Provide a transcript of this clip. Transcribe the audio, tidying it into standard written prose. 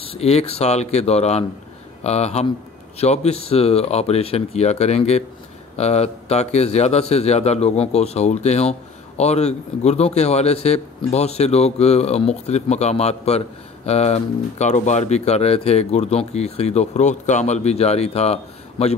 एक साल के दौरान हम 24 ऑपरेशन किया करेंगे ताकि ज़्यादा से ज़्यादा लोगों को सहूलतें हों। और गुर्दों के हवाले से बहुत से लोग मुख्तलिफ़ मकामात पर कारोबार भी कर रहे थे, गुर्दों की ख़रीदो फ़रोख्त का अमल भी जारी था।